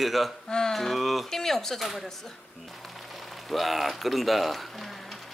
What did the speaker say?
얘가 쭉. 힘이 없어져 버렸어. 와, 끓는다.